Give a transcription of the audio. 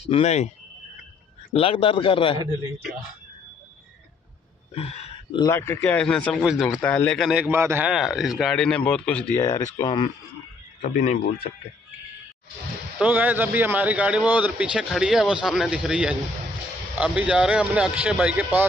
नहीं, लक दर्द कर रहा है। लक क्या, इसमें सब कुछ दुखता है। लेकिन एक बात है, इस गाड़ी ने बहुत कुछ दिया यार, इसको हम कभी नहीं भूल सकते। तो गाइस अभी हमारी गाड़ी वो उधर पीछे खड़ी है, वो सामने दिख रही है जी। अभी जा रहे हैं अपने अक्षय भाई के पास।